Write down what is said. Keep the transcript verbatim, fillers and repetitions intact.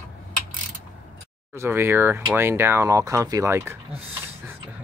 Over here, laying down all comfy like.